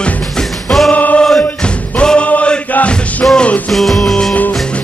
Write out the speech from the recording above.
Boi, boi caprichoso.